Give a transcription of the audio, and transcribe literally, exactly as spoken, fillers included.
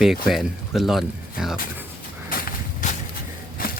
ปแขวนเพื่อร่อนนะครับ